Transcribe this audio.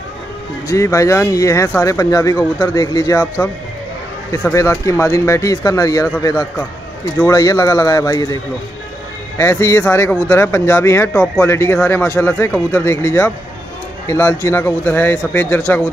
जी भाईजान ये हैं सारे पंजाबी कबूतर, देख लीजिए आप सब। ये सफ़ेद आँख की मादिन बैठी, इसका नरिया सफ़ेद आँख का, ये जोड़ा ये लगा लगा है भाई, ये देख लो। ऐसे ये सारे कबूतर हैं, पंजाबी हैं, टॉप क्वालिटी के सारे माशाल्लाह से कबूतर देख लीजिए आप। ये लाल चीना कबूतर है, ये सफ़ेद जर्चा कबूतर।